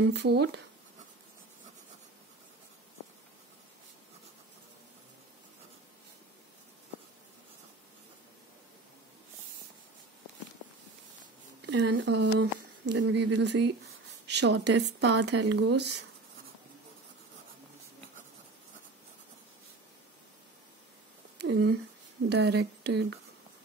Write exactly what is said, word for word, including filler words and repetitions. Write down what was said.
Ford. And uh, then we will see shortest path algos in directed.